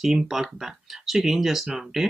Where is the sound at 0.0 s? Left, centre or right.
Centre.